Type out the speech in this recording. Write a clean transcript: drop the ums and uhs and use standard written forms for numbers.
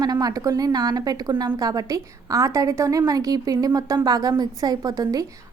మనం అటుకుల్ని నానబెట్టుకున్నాం కాబట్టి ఆ తడితోనే మనకి ఈ పిండి మొత్తం బాగా మిక్స్ అయిపోతుంది.